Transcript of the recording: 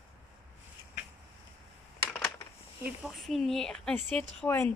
Et pour finir, un Citroën.